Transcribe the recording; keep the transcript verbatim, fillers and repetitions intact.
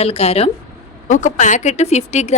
కారం. ఒక packet fifty.